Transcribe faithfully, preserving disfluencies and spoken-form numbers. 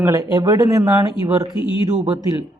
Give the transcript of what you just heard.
എവിടെ നിന്നാണ് ഇവർക്ക് ഈ രൂപത്തിൽ?